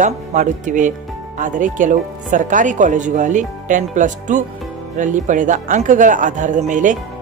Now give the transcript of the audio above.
ಮಾಡುತ್ತಿವೆ. ಆದರೆ ಕೆಲವು ಸರ್ಕಾರಿ ಕಾಲೇಜುಗಳಲ್ಲಿ 10+2 ರಲ್ಲಿ ಪಡೆದ ಅಂಕಗಳ ಆಧಾರದ ಮೇಲೆ.